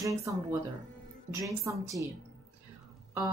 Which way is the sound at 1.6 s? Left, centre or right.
Centre.